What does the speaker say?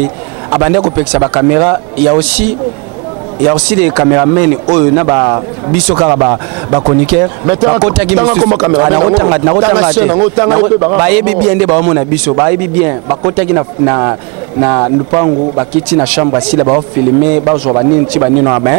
Abandi kopekisa bacaméra. Ya aussi des caméramen oyo na ba biso kaka bachroniqueur bakotaki. Nakotanga te, bayebi bien nde baomona biso, bayebi bien. Bakotaki na lupangu, bakiti na chambre asila, baofilme, bazwa banini ti banini wana.